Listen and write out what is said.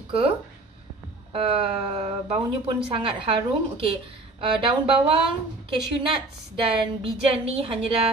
Suka. Baunya pun sangat harum. Okey, daun bawang, cashew nuts dan bijan ni hanyalah